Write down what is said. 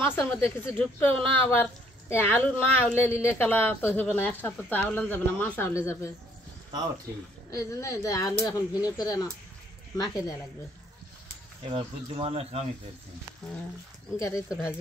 মাছের মধ্যে কিছু ঢুকবেও না, আবার এই আলু না আউলে লিলে খেলা তো হবে না, একসাথে তো আউলান যাবে না, মাছ আউলে যাবে। তাও ঠিক। এই জন্য এই যে আলু এখন ভিনে করে না মাখে দেওয়া লাগবে। এবার বুদ্ধিমানের কামই করছেন। হ্যাঁ, ইনকারেই তো ভাজি।